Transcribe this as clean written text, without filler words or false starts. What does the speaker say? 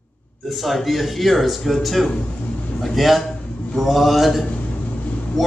This idea here is good too. Again, broad.